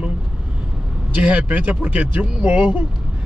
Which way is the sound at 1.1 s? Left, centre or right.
Right.